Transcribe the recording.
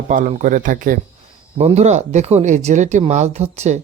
পালন করে থাকে। বন্ধুরা দেখুন, এই জেলেটি মাছ ধরছে।